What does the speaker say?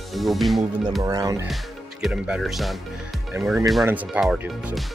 We will be moving them around to get them better sun, and we're gonna be running some power too. So.